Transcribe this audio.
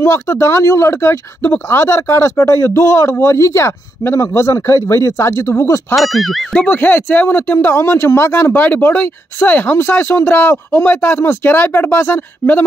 مۄختہٕ دان ہیوٗ لڑکہٕ چھُ۔ دوٚپُکھ، آدھار کارڈس پٮ۪ٹھ یہِ 62 وُہُر، یہِ کیٛاہ؟ مےٚ دوٚپمَکھ، وۄنۍ زَن کھٔتۍ ؤری 40 تہٕ وۄنۍ کُس فرقٕے چھُ؟ دوٚپُکھ، ہے، ژےٚ ووٚنُتھ تَمہِ دۄہ یِمَن چھُ مکان بَڑِ بوٚڑُے، سُے ہمساے سُنٛد درٛاو، یِمَے تَتھ منٛز کِراے پٮ۪ٹھ بسان۔ مےٚ دوٚپمَکھ،